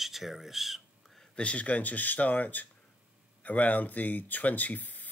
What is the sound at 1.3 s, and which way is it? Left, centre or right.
Speech, left.